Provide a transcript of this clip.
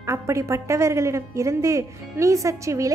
அப்படிப்பட்டவர்களிடம் இருந்து நீ சற்று